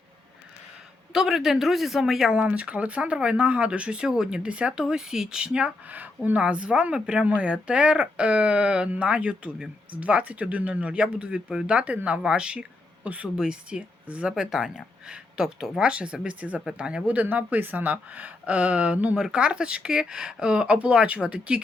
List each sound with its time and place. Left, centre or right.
1.1 s speech: centre
2.3 s speech: right
5.9 s speech: right
17.2 s speech: right